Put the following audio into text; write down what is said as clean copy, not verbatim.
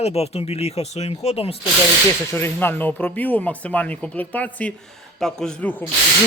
Бо автомобіль їхав своїм ходом, 109 тисяч оригінального пробігу, максимальній комплектації, також з люком.